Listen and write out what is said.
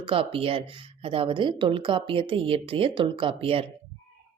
தொல்காப்பியர், அதாவது தொல்காப்பியத்தை இயற்றிய தொல்காப்பியர்.